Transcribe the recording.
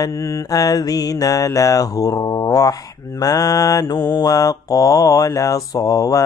من أذن له الرحمن وقال صوابا.